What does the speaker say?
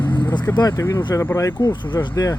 Розкидайте, він вже набирає курс, вже жде.